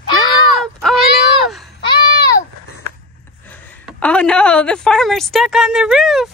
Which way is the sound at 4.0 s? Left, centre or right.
Centre.